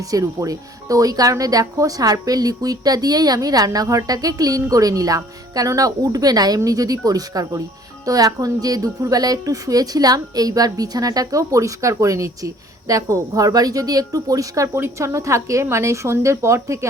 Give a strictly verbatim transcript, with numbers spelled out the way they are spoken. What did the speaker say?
উপরে। তো ওই কারণে দেখো সার্ফের লিকুইডটা দিয়েই আমি রান্নাঘরটাকে ক্লিন করে নিলাম, কেননা উঠবে না এমনি যদি পরিষ্কার করি। তো এখন যে দুপুরবেলা একটু শুয়েছিলাম, এইবার বিছানাটাকেও পরিষ্কার করে নিচ্ছি। দেখো ঘরবাড়ি যদি একটু পরিষ্কার পরিচ্ছন্ন থাকে, মানে সন্ধ্যের পর থেকে।